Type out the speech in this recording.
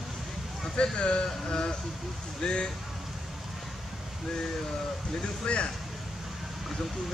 En fait, les deux frères, ils ont trouvé.